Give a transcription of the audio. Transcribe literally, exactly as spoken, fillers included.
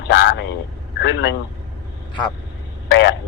ษานี่คืนหนึ่ง ครับ แปด